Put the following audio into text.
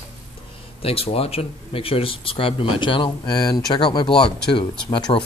Thanks for watching. Make sure to subscribe to my channel and check out my blog too. It's Metro.